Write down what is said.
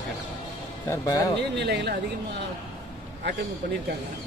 Sir, இப்போ நீர்நிலைகளை அதிகமாக ஆக்கிரமிப்பு பண்ணியிருக்காங்க.